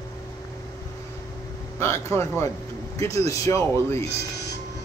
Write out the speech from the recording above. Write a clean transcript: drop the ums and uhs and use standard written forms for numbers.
All right, come on, come on. Get to the show at least.